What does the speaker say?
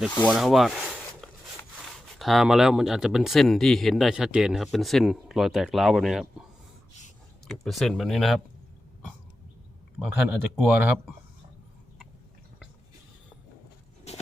จะกลัวนะครับว่า ทามาแล้วมันอาจจะเป็นเส้นที่เห็นได้ชัดเจนนะครับ เป็นเส้นรอยแตกร้าวแบบนี้ครับ เป็นเส้นแบบนี้นะครับ บางท่านอาจจะกลัวนะครับ